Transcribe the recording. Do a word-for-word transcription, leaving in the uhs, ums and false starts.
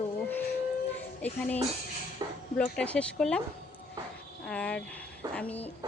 তো এখানে ব্লগটা শেষ করলাম। আর আমি।